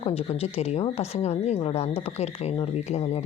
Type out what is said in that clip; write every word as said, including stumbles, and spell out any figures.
கொஞ்சம் கொஞ்சம் தெரியும். பசங்க வந்து எங்களோட அந்த பக்கம் இருக்கிற இன்னொரு வீட்டில் விளையாடி.